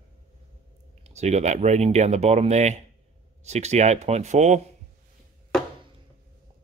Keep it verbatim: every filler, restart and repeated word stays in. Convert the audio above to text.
So you've got that reading down the bottom there, sixty-eight point four.